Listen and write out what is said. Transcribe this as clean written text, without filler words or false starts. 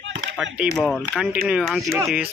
पट्टी ball continue अंक लेते हुए।